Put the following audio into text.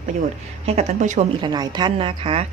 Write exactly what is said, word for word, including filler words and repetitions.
ประโยชน์ให้กับท่านผู้ชมอีกหลายๆท่านนะคะ